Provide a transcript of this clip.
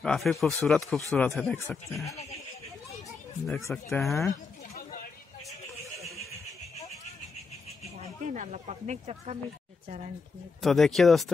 काफी खूबसूरत खूबसूरत है, देख सकते हैं, देख सकते हैं। जानते हैं ना, लपकने के चक्कर में चरण किए। तो देखिए दोस्तों।